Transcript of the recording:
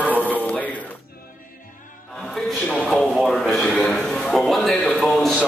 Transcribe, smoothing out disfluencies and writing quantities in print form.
Or go later. Fictional Coldwater, Michigan, where one day the phone